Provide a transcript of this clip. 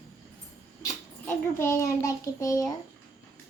എനിക്ക് പേന ഉണ്ടാക്കി തരുമോ?